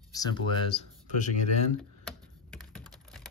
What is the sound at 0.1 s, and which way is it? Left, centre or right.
Speech, centre.